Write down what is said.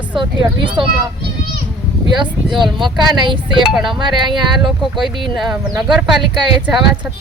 200થી 250માં વ્યસ્ત મકાન અહીં છે, પણ અમારે અહીંયા આ લોકો કોઈ દી નગરપાલિકાએ જવા છતાં.